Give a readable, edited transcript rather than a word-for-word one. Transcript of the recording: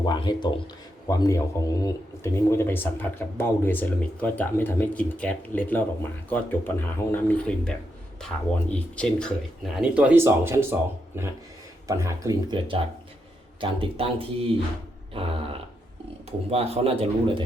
วางให้ตรง ความเหนียวของตัวนี้มันก็จะไปสัมผัสกับเบ้าเดือยเซรามิกก็จะไม่ทำให้กลิ่นแก๊สเล็ดลอดออกมา ก็จบปัญหาห้องน้ำมีกลิ่นแบบถาวรอีกเช่นเคยนะอันนี้ตัวที่ 2 ชั้น2นะฮะปัญหากลิ่นเกิดจาก การติดตั้งที่ ผมว่าเขาน่าจะรู้เลยแต่